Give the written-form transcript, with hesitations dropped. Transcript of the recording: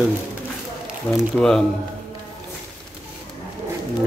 Bantuan.